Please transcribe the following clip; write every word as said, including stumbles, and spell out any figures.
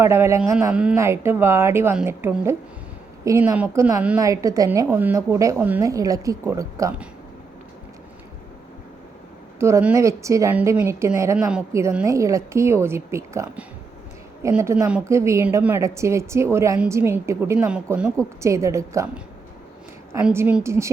പടവലങ്ങ നന്നായിട്ട് വാടി വന്നിട്ടുണ്ട്. ഇനി നമുക്ക് നന്നായിട്ട് തന്നെ ഒന്നുകൂടെ ഒന്ന് ഇളക്കി കൊടുക്കാം. തുറന്ന് വെച്ച് രണ്ട് മിനിറ്റ് നേരം നമുക്കിതൊന്ന് ഇളക്കി യോജിപ്പിക്കാം. എന്നിട്ട് നമുക്ക് വീണ്ടും അടച്ച് വെച്ച് ഒരു അഞ്ച് മിനിറ്റ് കൂടി നമുക്കൊന്ന് കുക്ക് ചെയ്തെടുക്കാം. അഞ്ച് മിനിറ്റിന്.